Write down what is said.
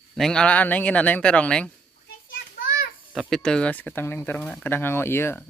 Neng alaan neng, ina neng terong neng. Oke, siap, Bos. Tapi tegas ketang neng terongna kadang nganggo ieu.